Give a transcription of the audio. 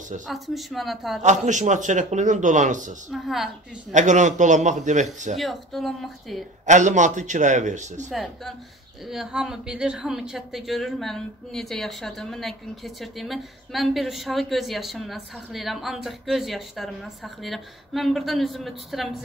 60 manat alırıq. 60 manat çörək pulu ilə dolanırsınız. Hə, düzdür. Əgər ona dolanmaq deməkdirsə. Yox, dolanmaq deyil. 50 manatı kirayə verirsiniz. Bəli. Hamı bilir, hamı kənddə görür mənim necə yaşadığımı, nə gün keçirdiyimi. Mən bir uşağı göz yaşımla saxlayıram, ancaq göz yaşlarımla saxlayıram. Mən buradan üzümü tuturam.